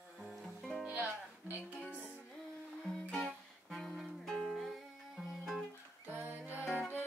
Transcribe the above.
Yeah, I guess. Okay.